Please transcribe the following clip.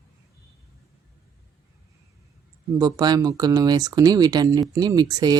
బొప్పాయి ముక్కలను వేసుకుని వీటన్నిటిని మిక్స్ అయ్యే.